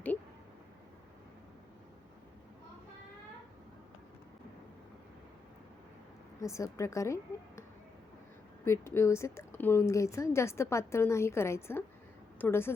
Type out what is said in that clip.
असं प्रकारे पीठ व्यवस्थित मळून घ्यायचं, जास्त पातळ नाही करायचं, थोडंसं.